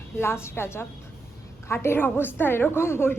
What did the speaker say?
Last touch up, খাটের অবস্থা এরকম হয়ে।